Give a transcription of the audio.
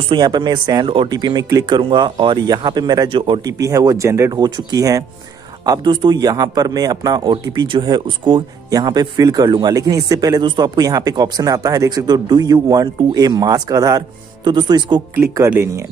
दोस्तों यहाँ पे मैं सेंड OTP में क्लिक करूंगा और यहाँ पे मेरा जो OTP है वो जनरेट हो चुकी है। अब दोस्तों यहाँ पर मैं अपना OTP जो है उसको यहाँ पे फिल कर लूंगा। लेकिन इससे पहले दोस्तों आपको यहाँ पे एक ऑप्शन आता है, देख सकते हो, do you want to a mask Aadhaar, तो दोस्तों इसको क्लिक कर लेनी है।